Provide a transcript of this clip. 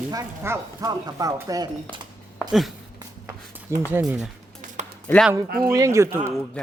ท่านเท่าท่องกระเป๋าแฟน กินใช่นี่นะ ล่างปูยังอยู่ตูบนะ